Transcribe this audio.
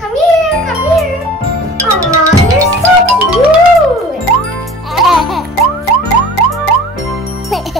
Come here, come here. Aw, you're so cute.